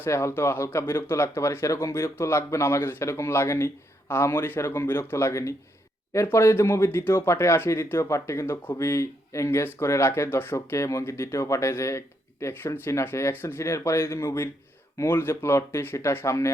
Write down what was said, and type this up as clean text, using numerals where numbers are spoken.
হয়তো হালকা বিরক্ত লাগতে পারে, সেরকম বিরক্ত লাগবে না, আমার কাছে সেরকম লাগেনি, আহামরি সেরকম বিরক্ত লাগেনি। এরপরে যদি মুভির দ্বিতীয় পার্টে আসি, দ্বিতীয় পার্টটি কিন্তু খুবই এঙ্গেজ করে রাখে দর্শককে। এমনকি দ্বিতীয় পার্টে যে অ্যাকশন সিন আসে, অ্যাকশন সিনের পরে যদি মুভির মূল যে প্লটটি সেটা সামনে।